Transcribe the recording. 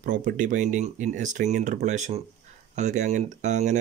Property binding, string interpolation, അതൊക്കെ അങ്ങനെ.